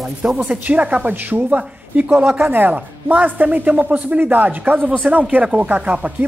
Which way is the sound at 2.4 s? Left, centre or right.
Right.